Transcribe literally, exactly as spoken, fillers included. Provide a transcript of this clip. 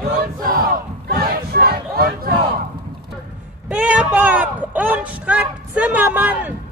Unter! Deutschland unter! Baerbock und Strack-Zimmermann.